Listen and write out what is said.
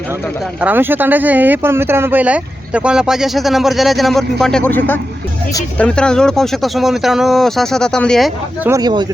रामेश्वर तांड्याचे हे पण मित्रांनो बैल आहे. तर कोणाला पाहिजे असेल तर नंबर दिला आहे, त्या नंबर तुम्ही कॉन्टॅक्ट करू शकता. तर मित्रांनो, जोड पाहू शकता समोर मित्रांनो, सहा सहा दातामध्ये आहे. समोर घे भाऊ इकडे.